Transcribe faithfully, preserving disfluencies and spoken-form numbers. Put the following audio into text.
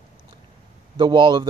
The wall of the